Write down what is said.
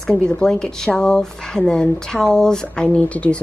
It's gonna be the blanket shelf and then towels. I need to do some